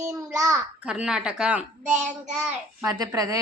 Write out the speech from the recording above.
Shimla, Karnataka, Bengal, Madhya Pradesh.